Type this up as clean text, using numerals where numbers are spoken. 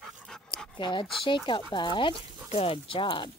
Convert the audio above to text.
Good shakeout, bud. Good job.